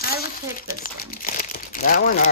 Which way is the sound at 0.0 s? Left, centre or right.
Left.